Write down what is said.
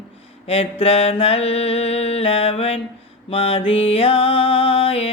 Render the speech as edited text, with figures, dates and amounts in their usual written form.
എത്ര നല്ലവൻ മതിയായ.